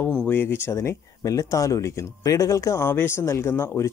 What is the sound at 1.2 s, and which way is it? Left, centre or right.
Speech, left.